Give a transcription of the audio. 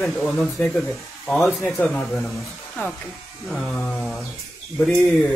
ಒಂದೊಂದು snake, all snakes are not venomous. ಬರೀ.